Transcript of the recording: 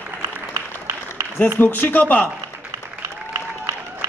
Zespół Krzykopa.